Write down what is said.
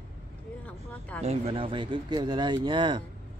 Chứ không có cần. Đây, bữa nào về cứ kêu ra đây nhá.